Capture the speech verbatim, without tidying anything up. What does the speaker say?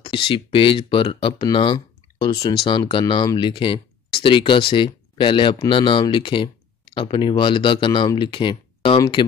किसी पेज पर अपना और उस इंसान का नाम लिखें। इस तरीक़ा से पहले अपना नाम लिखें, अपनी वालिदा का नाम लिखें। नाम के।